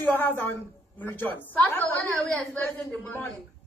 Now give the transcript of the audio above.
Your house and rejoice. Pastor, when are we expecting the money?